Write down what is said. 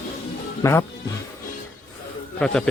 นะครับ ก็จะเป็น